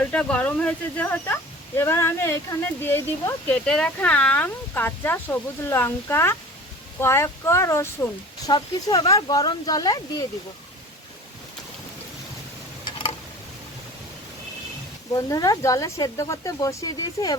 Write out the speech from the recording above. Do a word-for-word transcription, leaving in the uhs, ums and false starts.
জলটা গরম হয়েছে যেহেতু, এবার আমি এখানে দিয়ে দিব কেটে রাখা আম, কাঁচা সবুজ লঙ্কা, কয়েক কোয়া রসুন, সব কিছু আবার গরম জলে দিয়ে দিব। বন্ধুরা, জলে সেদ্ধ করতে বসিয়ে দিয়েছি।